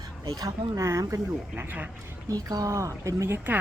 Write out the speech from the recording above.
ไปเข้าห้องน้ำกันอยู่นะคะ นี่ก็เป็นบรรยากาศ